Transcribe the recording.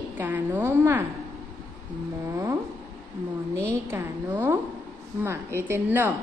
કાનો મા, મ મને કાનો મા. એ રીતે ન.